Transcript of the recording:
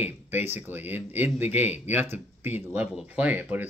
Basically, in the game. You have to be in the level to play it, but it's